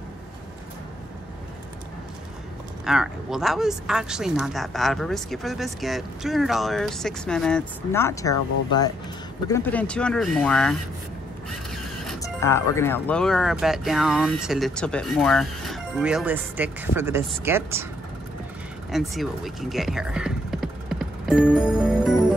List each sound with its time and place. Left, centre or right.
2.8 s speech: centre
11.7 s music: centre
12.2 s speech: centre
18.9 s speech: centre